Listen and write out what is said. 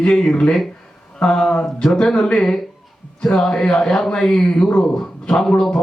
ಹೀಗೆ ಇರಲಿ. ಜೊತೆಯಲ್ಲಿ ಯಾರನ್ನ ಈ ಇವರು ಸ್ವಾಮಿಗಳು.